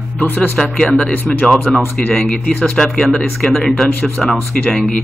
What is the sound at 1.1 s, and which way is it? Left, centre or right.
Speech, left.